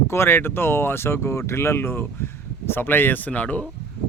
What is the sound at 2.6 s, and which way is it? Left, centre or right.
Speech, left.